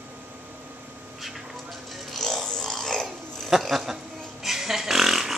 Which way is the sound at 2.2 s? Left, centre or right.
Centre.